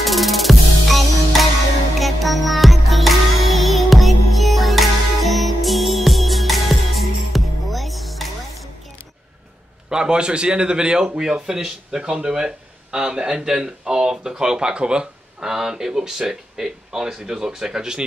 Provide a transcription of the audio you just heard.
Right boys, so it's the end of the video. We have finished the conduit and the end of the coil pack cover, and it looks sick. It honestly does look sick. I just need